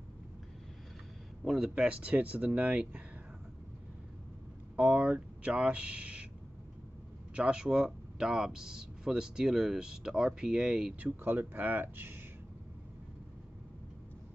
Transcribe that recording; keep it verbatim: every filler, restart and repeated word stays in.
One of the best hits of the night. R. Josh Joshua Dobbs for the Steelers, the R P A, two-colored patch.